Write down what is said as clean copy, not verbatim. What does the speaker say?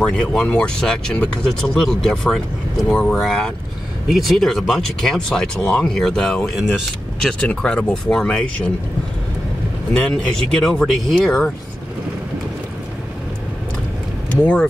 And hit one more section because it's a little different than where we're at. You can see there's a bunch of campsites along here though in this just incredible formation. And then as you get over to here, more